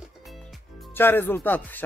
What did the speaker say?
Ce a rezultat? Și